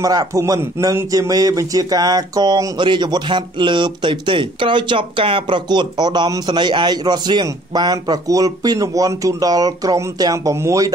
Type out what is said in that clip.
មរភូមិន្ទនិងជាមេបញ្ជាការកងរាជអាវុធហត្ថលើផ្ទៃប្រទេស។ ក្រោយចប់ការប្រកួតឧត្តមសេនីយ៍ឯករត់ស្រៀងបានប្រគល់ពានរង្វាន់ជូនដល់ក្រុមទាំង6។